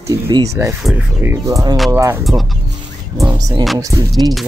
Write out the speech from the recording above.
Stick beats like for real, for real, bro. I ain't gonna lie, bro. You know what I'm saying? We stick beats.